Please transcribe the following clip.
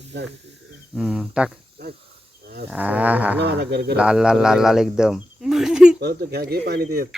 टाक. हा हा, लाल लाल लाल लाल एकदम. परत घ्या, घे पाणी त्याच्यात.